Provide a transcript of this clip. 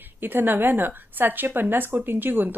इथं नव्यानं 750 कोटींची गुंतवणूक.